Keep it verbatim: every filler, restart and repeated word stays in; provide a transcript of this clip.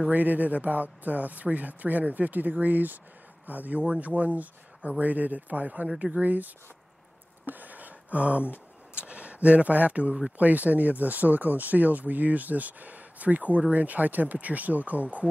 Rated at about uh, three, three hundred fifty degrees. Uh, the orange ones are rated at five hundred degrees. Um, then if I have to replace any of the silicone seals, we use this three quarter inch high temperature silicone core.